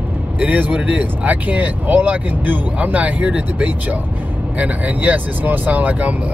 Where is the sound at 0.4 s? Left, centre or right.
Right.